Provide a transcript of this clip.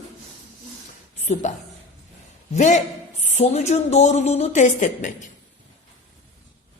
Süper. Ve sonucun doğruluğunu test etmek.